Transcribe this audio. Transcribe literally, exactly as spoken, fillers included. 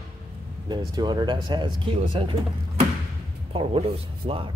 This two hundred S has keyless entry, power windows, lock.